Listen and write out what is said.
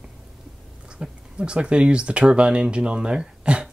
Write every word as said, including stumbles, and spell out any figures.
Looks like, looks like they used the turbine engine on there.